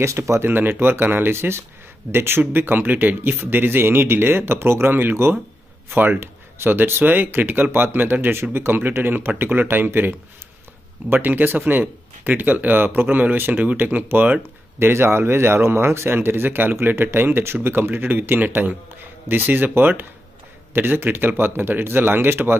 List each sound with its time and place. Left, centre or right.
0.0 s speech: right
14.8 s speech: right